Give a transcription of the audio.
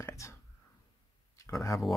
Got to have a